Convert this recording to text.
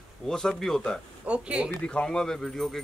वो सब भी होता है। वो भी दिखाऊंगा मैं वीडियो के।